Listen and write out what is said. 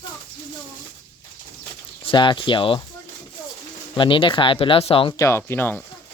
ชาเขียว วันนี้ได้ขายไปแล้วสองจอกพี่น้อง